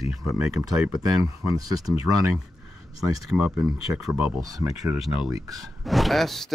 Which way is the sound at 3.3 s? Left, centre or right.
Centre.